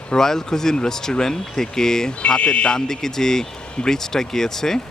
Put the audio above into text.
Royal cuisine restaurant থেকে হাতের ডান দিকে যে ব্রিজটা গিয়েছে,